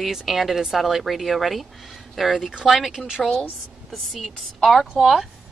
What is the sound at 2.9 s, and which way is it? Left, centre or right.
Speech, centre.